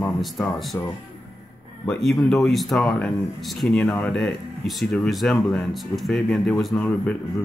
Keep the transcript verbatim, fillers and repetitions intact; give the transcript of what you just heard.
Mom is tall, so. But even though he's tall and skinny and all of that, you see the resemblance. With Fabian, there was no re-